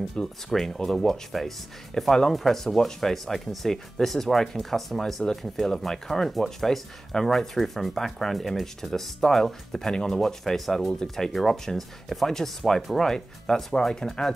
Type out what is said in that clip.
Screen or the watch face. If I long press the watch face, I can see this is where I can customize the look and feel of my current watch face, and right through from background image to the style, depending on the watch face, that will dictate your options. If I just swipe right, that's where I can add